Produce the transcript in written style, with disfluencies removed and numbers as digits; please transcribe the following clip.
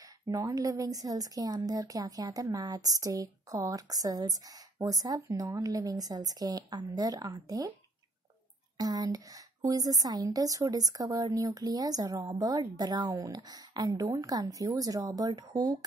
Non living cells के अंदर क्या क्या आता है? Match stick, cork sales, वो सब non living cells के अंदर आते हैं। And who is the scientist who discovered nucleus? Robert Brown. And don't confuse Robert Hooke.